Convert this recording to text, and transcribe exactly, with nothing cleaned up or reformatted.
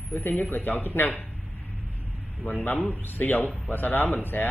Bước thứ nhất là chọn chức năng, mình bấm sử dụng và sau đó mình sẽ.